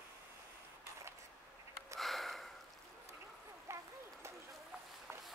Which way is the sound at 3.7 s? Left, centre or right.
Right.